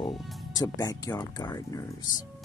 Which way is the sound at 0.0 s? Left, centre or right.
Centre.